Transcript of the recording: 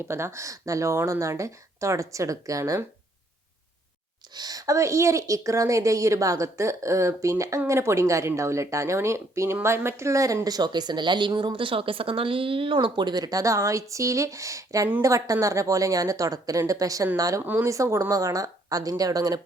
ഇപ്പോൾ അതാ നല്ലോണം ഒന്നാണ്ട് തുടച്ചെടുക്കുകയാണ്. അപ്പോൾ ഈ ഒരു ഇക്രാന്ന് എഴുതിയ ഈ ഒരു ഭാഗത്ത് പിന്നെ അങ്ങനെ പൊടിയും കാര്യം ഉണ്ടാവില്ല കേട്ടോ. ഞാൻ പിന്നെ മറ്റുള്ള രണ്ട് ഷോക്കേസ് ഉണ്ടല്ലോ, ആ ലിവിങ് റൂമത്തെ ഷോക്കേസൊക്കെ നല്ലോണം പൊടി വരും കേട്ടോ. അത് ആഴ്ചയിൽ 2 വട്ടം എന്ന് പറഞ്ഞ പോലെ ഞാൻ തുടക്കലുണ്ട്. പക്ഷെ എന്നാലും 3 ദിവസം കൂടുമ്പോൾ കാണാം അതിന്റെ അവിടെ അങ്ങനെ.